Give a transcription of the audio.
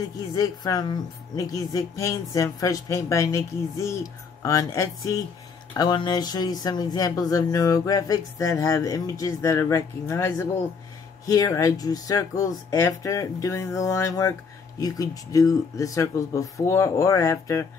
Nikki Zick from Nikki Zick Paints and Fresh Paint by Nikki Z on Etsy. I want to show you some examples of neurographics that have images that are recognizable. Here I drew circles after doing the line work. You could do the circles before or after.